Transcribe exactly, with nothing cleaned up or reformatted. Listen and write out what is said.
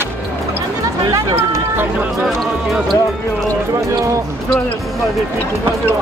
잠시만요. 잠시만요. 조심하세요. 조심하세요. 조심하세요.